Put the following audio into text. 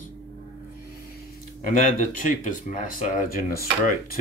And they had the cheapest massage in the street.